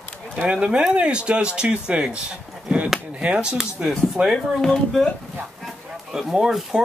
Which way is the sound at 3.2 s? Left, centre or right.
Centre.